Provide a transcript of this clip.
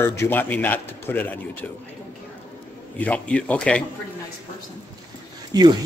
Or do you want me not to put it on YouTube? I don't care. You don't, okay. I'm a pretty nice person. You.